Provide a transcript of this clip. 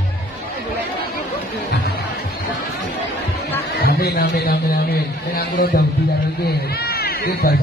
Amin amin amin amin. Nek aku rada wedi karo iki. Iki.